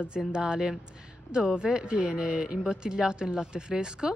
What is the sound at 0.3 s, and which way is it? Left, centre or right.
Speech, right.